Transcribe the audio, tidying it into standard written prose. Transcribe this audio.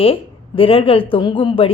விரல்கள் தொங்கும்படி.